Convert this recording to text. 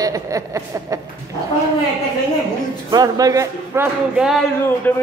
Rapaz, não é, até que não é muito. Próximo gás, o.